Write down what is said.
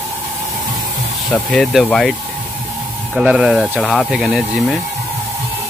सफेद white colour चढ़ात हे गणेश जी में।